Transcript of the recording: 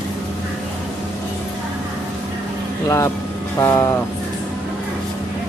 ลาบคา